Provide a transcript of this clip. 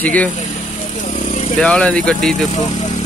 ٹھیک ہے، ویاہ والیاں دی گڈی دیکھو۔